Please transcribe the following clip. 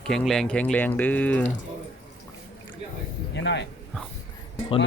แข็งแรงแข็งแรงเด้อ น้อย